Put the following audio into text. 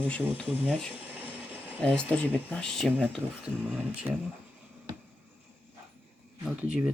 Się utrudniać. 119 metrów w tym momencie. Lot.